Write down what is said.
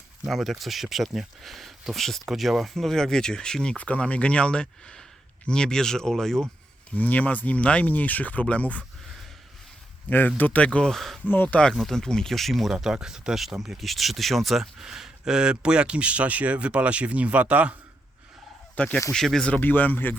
Nawet jak coś się przetnie, to wszystko działa. No jak wiecie, silnik w Can-Amie genialny, nie bierze oleju, nie ma z nim najmniejszych problemów. Do tego, no tak, no ten tłumik Yoshimura, tak, to też tam jakieś 3000. Po jakimś czasie wypala się w nim wata. Tak jak u siebie zrobiłem, jak